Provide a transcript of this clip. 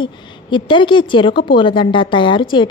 ఇద్దరికీ చెరొక పూలదండ తయారు చేయటం.